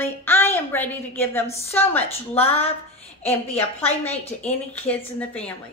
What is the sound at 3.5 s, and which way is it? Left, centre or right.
A woman's voice, centre.